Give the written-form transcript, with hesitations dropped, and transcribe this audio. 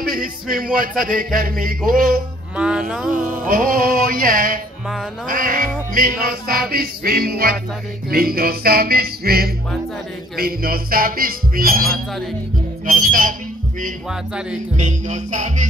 Swim, water de carry me go. Mano. Oh yeah. Mano. Mi no sabi swim, water. Mi no sabi swim. Mi no sabi swim. No sabi swim. Mi no sabi.